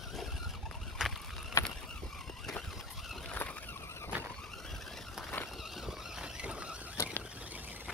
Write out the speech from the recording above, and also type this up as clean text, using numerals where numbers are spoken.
(no speech)